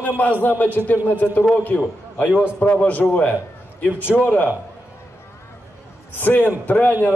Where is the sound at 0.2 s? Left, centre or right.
Left.